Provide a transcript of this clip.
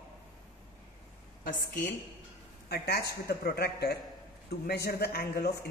A scale attached with a protractor to measure the angle of